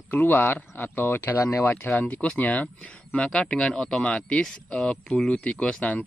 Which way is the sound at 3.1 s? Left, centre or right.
Centre.